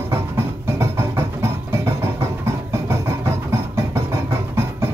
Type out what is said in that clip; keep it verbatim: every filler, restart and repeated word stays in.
(no speech)